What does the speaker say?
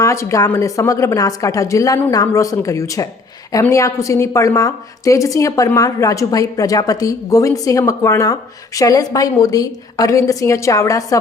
ગામ અને સમગ્ર બનાસકાંઠા જિલ્લાનું નામ રોશન કર્યું છે. એમની આ ખુશીની પળમાં તેજસિંહ પરમાર, રાજુભાઈ પ્રજાપતિ, ગોવિંદસિંહ મકવાણા, શૈલેષભાઈ મોદી, અરવિંદસિંહ ચાવડા.